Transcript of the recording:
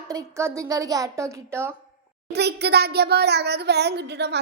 Trick നിങ്ങൾ കേട്ടോ കിട്ടോ. ട്രിക്ക് ഇതാക്കിയപ്പോ ഞങ്ങൾക്ക് വേഗം കിട്ടിട്ടോ.